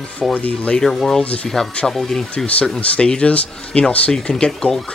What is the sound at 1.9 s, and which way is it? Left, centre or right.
Speech, centre.